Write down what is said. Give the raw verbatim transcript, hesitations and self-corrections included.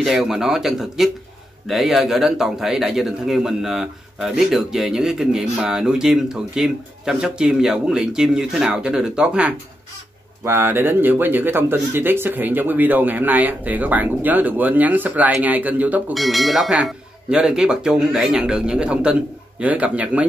Video mà nó chân thực nhất để gửi đến toàn thể đại gia đình thân yêu mình biết được về những cái kinh nghiệm mà nuôi chim, thuần chim, chăm sóc chim và huấn luyện chim như thế nào cho nó được tốt ha. Và để đến những với những cái thông tin chi tiết xuất hiện trong cái video ngày hôm nay thì các bạn cũng nhớ đừng quên nhấn subscribe ngay kênh YouTube của Khiêm Nguyễn Vlog ha. Nhớ đăng ký bật chuông để nhận được những cái thông tin, những cái cập nhật mới.